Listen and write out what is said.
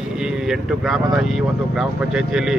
ಈ 8 ಗ್ರಾಮದ ಈ ಒಂದು ಗ್ರಾಮ ಪಂಚಾಯಿತಿಯಲ್ಲಿ.